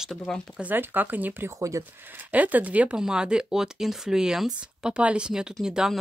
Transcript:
Чтобы вам показать, как они приходят. Это две помады от Influence. Попались мне тут недавно.